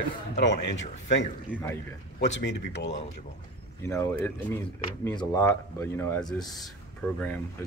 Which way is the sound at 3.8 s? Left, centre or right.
Centre.